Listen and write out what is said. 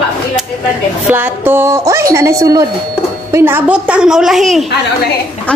Plato. Oy, nanay sulod. Uy, naabot ang naulahi. Ano ulahi? Ang